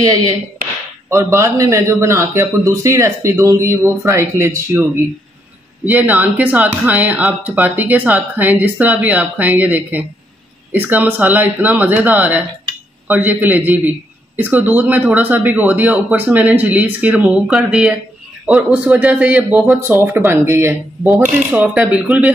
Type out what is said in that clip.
है ये। और बाद में मैं जो बना के आपको दूसरी रेसिपी दूंगी वो फ्राई कलेजी होगी। ये नान के साथ खाएं आप, चपाती के साथ खाएं, जिस तरह भी आप खाएं। ये देखें इसका मसाला इतना मज़ेदार है और ये कलेजी भी। इसको दूध में थोड़ा सा भिगो दिया, ऊपर से मैंने झिल्ली इसकी रिमूव कर दी है और उस वजह से ये बहुत सॉफ्ट बन गई है, बहुत ही सॉफ्ट है, बिल्कुल भी।